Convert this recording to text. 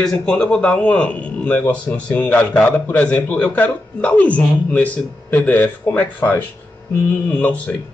Vez em quando eu vou dar um negocinho assim, uma engasgada. Por exemplo, eu quero dar um zoom nesse PDF. Como é que faz? Não sei.